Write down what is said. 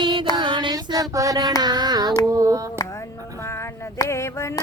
ગણેશ પરણાવો. હનુમાન દેવના.